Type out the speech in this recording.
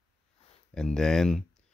And then